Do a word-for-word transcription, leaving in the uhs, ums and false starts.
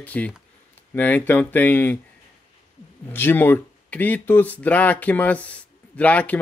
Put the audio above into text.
Aqui, né? Então tem Dimorcritos, dracmas, dracmas.